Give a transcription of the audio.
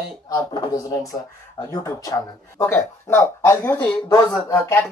RPB Residents YouTube channel. Okay, now I'll give those categories.